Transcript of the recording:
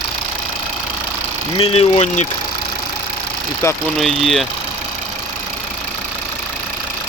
Мільйонник. І так воно і є.